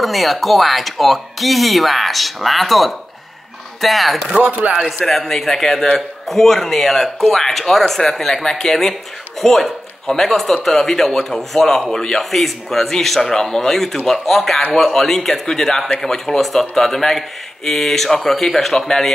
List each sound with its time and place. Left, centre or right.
0.0 s speech: centre
4.4 s speech: right
5.0 s speech: centre